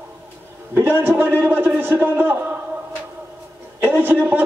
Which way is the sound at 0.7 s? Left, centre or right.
Right.